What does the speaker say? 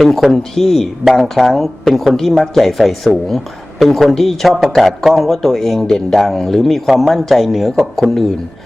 เป็นคนที่บางครั้งเป็นคนที่มักใหญ่ใฝ่สูง เป็นคนที่ชอบประกาศก้องว่าตัวเองเด่นดัง หรือมีความมั่นใจเหนือกว่าคนอื่น